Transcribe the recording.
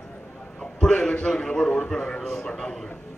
అప్పుడే ఎలక్షన్లు నిలబడి ఓడిపోయినా 2014లో.